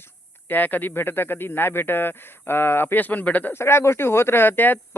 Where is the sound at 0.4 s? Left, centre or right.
Left.